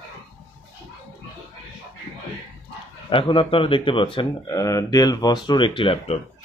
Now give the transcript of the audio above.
এখন আপনারা দেখতে পাচ্ছেন ডেল ভস্ট্রোর একটি ল্যাপটপ।